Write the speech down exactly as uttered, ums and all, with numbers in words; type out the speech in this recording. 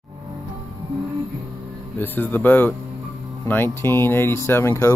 This is the boat, nineteen eighty-seven Cobra.